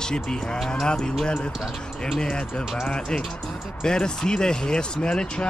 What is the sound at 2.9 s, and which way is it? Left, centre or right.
Speech, centre.